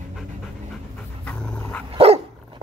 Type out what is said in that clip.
(no speech)